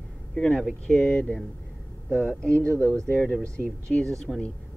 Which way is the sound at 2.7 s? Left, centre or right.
Right.